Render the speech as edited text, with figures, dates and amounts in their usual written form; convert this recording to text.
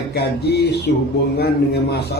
Kaji sehubungan dengan masalah.